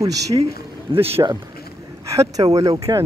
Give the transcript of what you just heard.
كل شيء للشعب، حتى ولو كان.